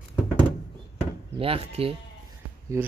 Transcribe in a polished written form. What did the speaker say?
Мягкий.